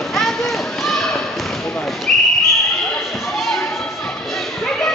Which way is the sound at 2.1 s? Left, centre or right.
Centre.